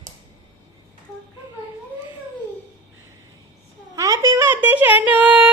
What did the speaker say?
Happy birthday Shanu.